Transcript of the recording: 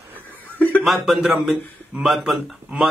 मैं 15 मिनट, मैं।